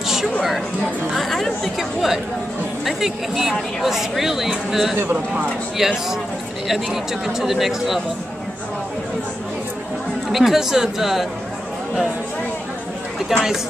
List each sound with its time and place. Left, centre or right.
1.1 s speech: centre
5.1 s speech: right
5.8 s speech: centre
10.3 s speech: centre
13.3 s speech: centre